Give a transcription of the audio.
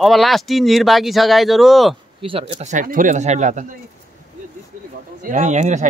अब लास्ट 3 झिर बाँकी छ गाइजहरू। के सर यता साइड थोरै यता साइड ला त, यहाँनिर साइड।